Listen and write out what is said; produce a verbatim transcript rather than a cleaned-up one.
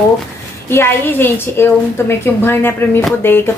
E aí, gente, eu tomei aqui um banho, né, pra mim poder... Que eu